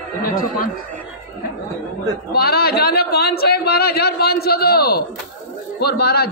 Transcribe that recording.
105। 12,000 ने 500 एक, 12,500 दो और 12।